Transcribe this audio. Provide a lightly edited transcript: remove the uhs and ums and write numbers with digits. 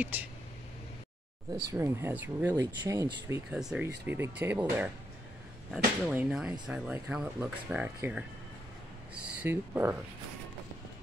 This room has really changed because there used to be a big table there. That's really nice. I like how it looks back here. Super.